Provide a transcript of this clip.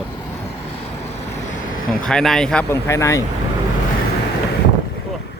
ของภายในครับเบิ่งภายใน